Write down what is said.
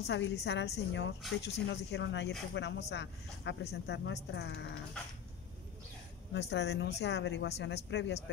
Responsabilizar al señor. De hecho, sí nos dijeron ayer que fuéramos a presentar nuestra denuncia a averiguaciones previas.